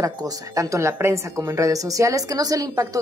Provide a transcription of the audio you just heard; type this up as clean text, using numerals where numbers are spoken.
Cosa, tanto en la prensa como en redes sociales, que no sea el impacto.